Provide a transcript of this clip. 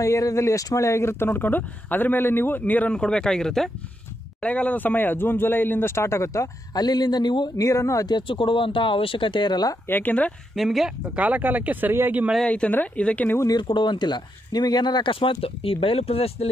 ಏರಿಯಾದಲ್ಲಿ ಎಷ್ಟು ಮಳೆ ಆಗಿರುತ್ತೆ ನೋಡಿಕೊಂಡು ಅದ್ರ ಮೇಲೆ ನೀವು ನೀರನ್ನು ಕೊಡಬೇಕಾಗಿರುತ್ತೆ. ಮಳೆಗಾಲದ ಸಮಯ ಜೂನ್ ಜುಲೈಲಿಂದ ಸ್ಟಾರ್ಟ್ ಆಗುತ್ತೋ ಅಲ್ಲಿಂದ ನೀವು ನೀರನ್ನು ಅತಿ ಹೆಚ್ಚು ಕೊಡುವಂತಹ ಅವಶ್ಯಕತೆ ಇರಲ್ಲ. ಯಾಕೆಂದರೆ ನಿಮಗೆ ಕಾಲಕಾಲಕ್ಕೆ ಸರಿಯಾಗಿ ಮಳೆ ಆಯ್ತಂದರೆ ಇದಕ್ಕೆ ನೀವು ನೀರು ಕೊಡುವಂತಿಲ್ಲ. ನಿಮಗೇನಾರು ಅಕಸ್ಮಾತ್ ಈ ಬಯಲು ಪ್ರದೇಶದಲ್ಲಿ.